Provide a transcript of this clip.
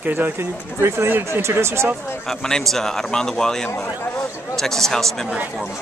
Okay, can you briefly introduce yourself? My name's Armando Walle. I'm a Texas House member for